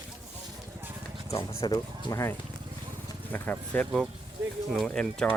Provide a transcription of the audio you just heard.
กล่องพัสดุมาให้ นะครับ Facebook หนู Enjoy.